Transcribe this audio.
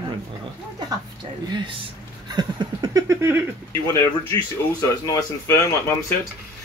Why do you have to? Yes. You want to reduce it all so it's nice and firm, like Mum said.